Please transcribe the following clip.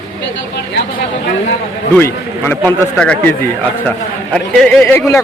দুই, মানে 50 টাকা কেজি। আচ্ছা, আর এগুলা?